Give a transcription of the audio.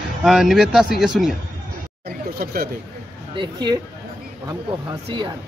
निवेदिता से, ये सुनिए। तो सबसे अधिक देखिए, हमको हंसी आती।